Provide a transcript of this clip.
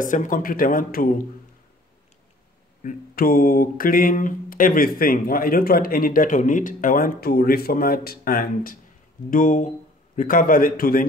Same computer, I want to clean everything. I don't want any data on it. I want to reformat and do recover to the